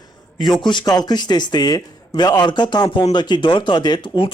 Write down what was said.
Yokuş kalkış desteği ve arka tampondaki 4 adet.